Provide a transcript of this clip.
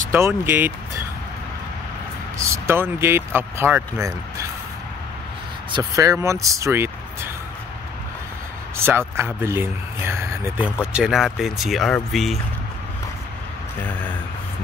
Stonegate Apartment sa Fairmont Street, South Abilene. Yan, ito yung kotse natin, CRV. Yan.